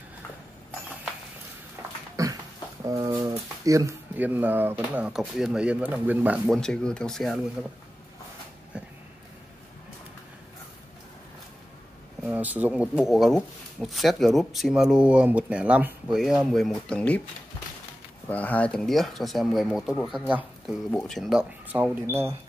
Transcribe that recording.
Yên là vẫn là cọc yên và yên vẫn là nguyên bản Bontrager theo xe luôn các bạn. Sử dụng một bộ group, một set group Shimano 105 với 11 tầng lip và 2 tầng đĩa cho xe 11 tốc độ khác nhau, từ bộ chuyển động sau đến.